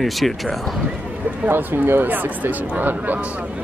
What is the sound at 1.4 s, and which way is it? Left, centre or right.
Speech, right.